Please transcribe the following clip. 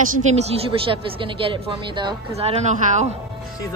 Famous YouTuber chef is gonna get it for me though, because I don't know how.